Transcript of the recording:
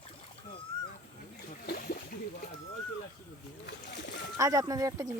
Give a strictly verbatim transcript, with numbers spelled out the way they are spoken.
আজ আপনাদের একটা জিনিস।